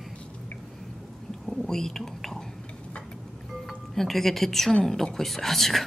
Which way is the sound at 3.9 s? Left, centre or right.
Centre.